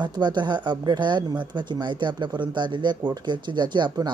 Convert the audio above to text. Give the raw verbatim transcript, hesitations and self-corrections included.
महत्त्वाचा हा अपडेट आहे आणि महत्त्वाची माहिती आपल्यापर्यंत आलेली आहे कोर्ट केसची, ज्याची आपण.